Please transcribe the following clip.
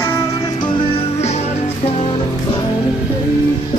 (no speech)